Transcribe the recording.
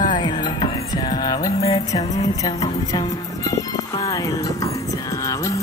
पायल बजावन मैं छम छम छम, पायल बजावन।